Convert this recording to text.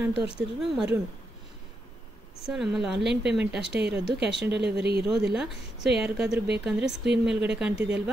ನಾನು ತೋರಿಸ್ತಿರೋದು maroon. So ನಮ್ಮಲ್ಲಿ online payment ಅಷ್ಟೇ ಇರೋದು, cash on delivery ಇರೋದಿಲ್ಲ. ಸೊ ಯಾರಿಗಾದ್ರೂ ಬೇಕಂದರೆ ಸ್ಕ್ರೀನ್ ಮೇಲ್ಗಡೆ ಕಾಣ್ತಿದೆ ಅಲ್ವಾ.